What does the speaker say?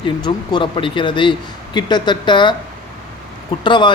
என்றும் கூறப்படுகிறது. கிட்டத்தட்ட குற்றவாளி.